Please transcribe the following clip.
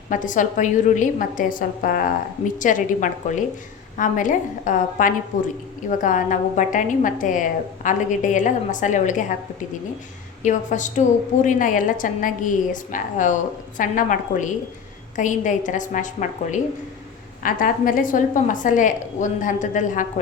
ಮತ್ತು ಸ್ವಲ್ಪ ಈರುಳ್ಳಿ ಮತ್ತು ಸ್ವಲ್ಪ ಮಿಚ್ಚ ರೆಡಿ ಮಾಡ್ಕೊಳ್ಳಿ. ಆಮೇಲೆ ಪಾನಿಪುರಿ. ಇವಾಗ ನಾವು ಬಟಾಣಿ ಮತ್ತು ಆಲೂಗೆಡ್ಡೆ ಎಲ್ಲ ಮಸಾಲೆ ಒಳಗೆ ಹಾಕ್ಬಿಟ್ಟಿದ್ದೀನಿ. ಇವಾಗ ಫಸ್ಟು ಪೂರಿನ ಎಲ್ಲ ಚೆನ್ನಾಗಿ ಸಣ್ಣ ಮಾಡ್ಕೊಳ್ಳಿ, ಕೈಯಿಂದ ಈ ಥರ ಸ್ಮ್ಯಾಶ್ ಮಾಡ್ಕೊಳ್ಳಿ. ಅದಾದಮೇಲೆ ಸ್ವಲ್ಪ ಮಸಾಲೆ ಒಂದು ಹಂತದಲ್ಲಿ ಹಾಕ್ಕೊಳ್ಳಿ.